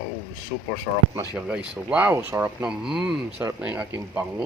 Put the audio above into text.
Oh, super sarap na siya, guys. So, wow, sarap na. Sarap na yung aking bangus.